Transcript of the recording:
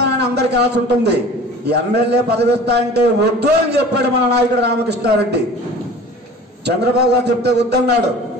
అందరికీ ఆశ ఉంటుంది. ఎమ్మెల్యే పదవి ఇస్తా అంటే వద్దు అని చెప్పాడు మన నాయకుడు రామకృష్ణారెడ్డి. చంద్రబాబు గారు చెప్తే వద్దన్నాడు.